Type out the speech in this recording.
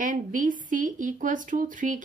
And BC equals to 3.